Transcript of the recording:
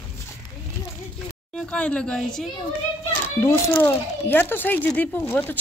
ये काई लगाई छी? दूसरो, या तो सही है दीपू, वो तो।